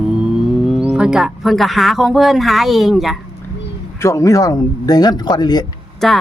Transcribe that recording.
เพิ่นก็หาของเพิ่นหาเองจ้ะ ช่วงมีทองได้เงินควันอีหลี จ้า